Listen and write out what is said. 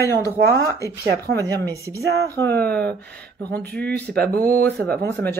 Endroit, et puis après on va dire mais c'est bizarre, le rendu, c'est pas beau, ça va. Bon, ça m'a déjà